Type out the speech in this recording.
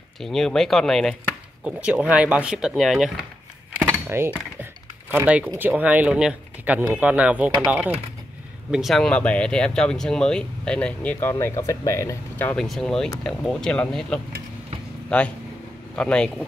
Thì như mấy con này này cũng 1,2 triệu bao ship tận nhà nha. Đấy, con đây cũng 1,2 triệu luôn nha. Thì cần của con nào vô con đó thôi. Bình xăng mà bể thì em cho bình xăng mới. Đây này, như con này có vết bể này thì cho bình xăng mới, em bố chia lăn hết luôn. Đây, con này cũng.